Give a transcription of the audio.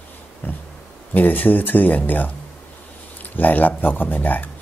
มีแต่ซื้ออย่างเดียว รายรับเราก็ไม่ได้